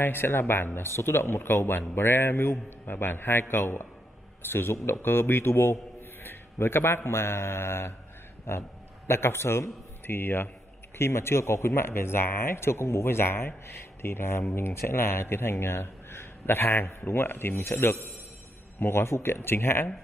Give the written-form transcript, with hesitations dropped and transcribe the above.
Sẽ là bản số tự động một cầu bản Premium và bản hai cầu sử dụng động cơ Biturbo. Với các bác mà đặt cọc sớm thì khi mà chưa có khuyến mại về giá ấy, chưa công bố về giá ấy, thì là mình sẽ là tiến hành đặt hàng, đúng không ạ? Thì mình sẽ được một gói phụ kiện chính hãng.